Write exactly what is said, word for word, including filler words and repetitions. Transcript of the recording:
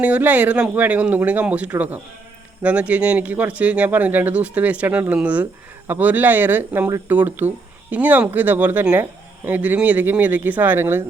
ഒരു ലെയർ നമുക്ക് വേണമെങ്കിൽ ഒന്നും കൂടി കമ്പോസ്റ്റ് ഇട്ട് കൊടുക്കാം. എന്താണെന്ന് വെച്ച് കഴിഞ്ഞാൽ എനിക്ക് കുറച്ച്, ഞാൻ പറഞ്ഞു രണ്ട് ദിവസത്തെ വേസ്റ്റാണ് ഇടുന്നത്. അപ്പോൾ ഒരു ലെയർ നമ്മൾ ഇട്ട് കൊടുത്തു. ഇനി നമുക്ക് ഇതേപോലെ തന്നെ ഇതിന് മീതയ്ക്ക് മീതയ്ക്ക് സാധനങ്ങൾ.